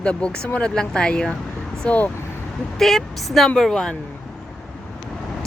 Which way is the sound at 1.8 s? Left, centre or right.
Left.